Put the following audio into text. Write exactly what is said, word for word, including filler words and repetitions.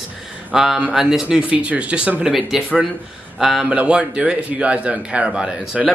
Um, and this new feature is just something a bit different, um, but I won't do it if you guys don't care about it. And so let